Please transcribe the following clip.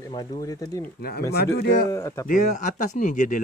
Madu dia tadi nak ambil madu dia, dia atas ni je dia.